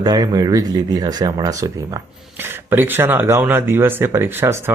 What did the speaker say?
બધાએ મેળવી જ લીધી હશે હમણાં સુધીમાં. પરીક્ષાના અગાઉના દિવસે પરીક્ષા સ્થળ.